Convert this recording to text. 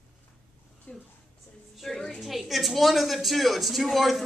2. 3. It's one of the two. It's 2 or 3.